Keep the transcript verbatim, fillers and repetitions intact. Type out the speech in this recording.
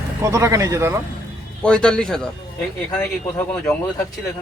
কত টাকা নিয়েছে তারা? পঁয়তাল্লিশ হাজার। এ- এখানে কি কোথাও কোনো জঙ্গলে থাকছিল এখানে?